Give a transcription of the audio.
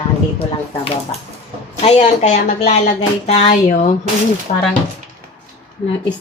Dito lang sa baba. Ayun, kaya maglalagay tayo. Ayun, parang na.